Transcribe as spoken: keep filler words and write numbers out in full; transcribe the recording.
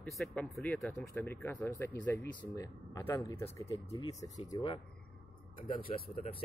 Писать памфлеты о том, что американцы должны стать независимыми, от Англии, так сказать, отделиться, все дела. Когда началась вот эта вся